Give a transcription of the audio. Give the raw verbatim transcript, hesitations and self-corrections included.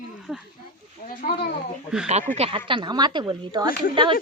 কাকুকে হাতটা নামাতে বলবি তো অসুবিধা হচ্ছে।